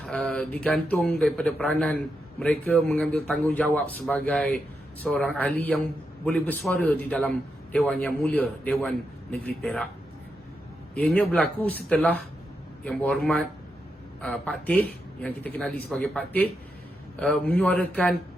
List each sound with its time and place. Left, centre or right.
0.0 s a man's voice: centre
10.9 s a man's voice: centre